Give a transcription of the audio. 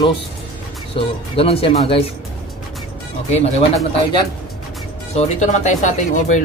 Close. So, ganun siya mga guys. Okay, maliwanag na tayo dyan. So, dito naman tayo sa ating.